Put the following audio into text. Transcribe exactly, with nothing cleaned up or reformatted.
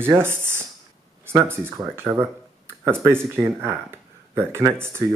Enthusiasts, Snapsee's quite clever. That's basically an app that connects to your